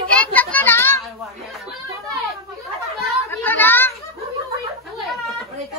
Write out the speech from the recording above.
Cake, tatlo lang! Tatlo lang!